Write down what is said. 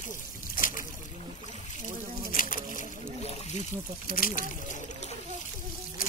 बीच में पत्थर भी है।